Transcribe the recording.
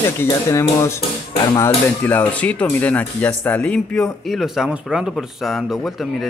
Y aquí ya tenemos armado el ventiladorcito. Miren, aquí ya está limpio y lo estamos probando, pero está dando vueltas. Miren.